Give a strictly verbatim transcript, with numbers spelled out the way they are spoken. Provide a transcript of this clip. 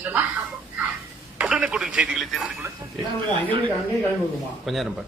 உடனுக்குடன் செய்திகளை தெரிந்து கொள்ள. அங்கேயே அங்கேயே கிளம்பி வருமா? கொஞ்ச நேரம் பாரு.